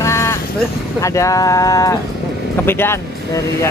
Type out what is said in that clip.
Ada kebedaan dari yang